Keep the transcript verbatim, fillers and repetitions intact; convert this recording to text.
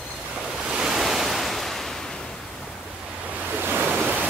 (no speech)